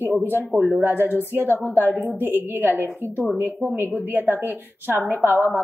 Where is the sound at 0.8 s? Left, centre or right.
Right.